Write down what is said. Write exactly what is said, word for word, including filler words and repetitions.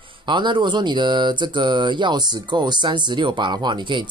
好，那如果说你的这个钥匙够三十六把的话，你可以。